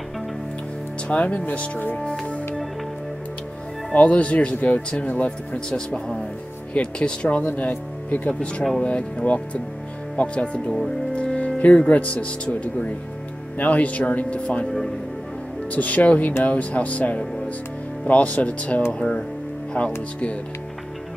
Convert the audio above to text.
Time and mystery. All those years ago, Tim had left the princess behind. He had kissed her on the neck, picked up his travel bag, and walked out the door. He regrets this to a degree. Now he's journeying to find her again. To show he knows how sad it was, but also to tell her how it was good.